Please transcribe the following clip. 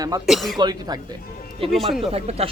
মাত্র দুই কোয়ালিটি থাকবে। এগুলো মাত্র থাকবে।